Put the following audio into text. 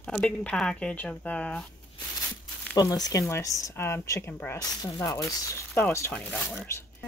A big package of the boneless, skinless chicken breast, and that was $20.